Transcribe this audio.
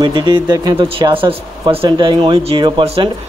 humidity देखें तो 66% रहेंगे, वहीं 0%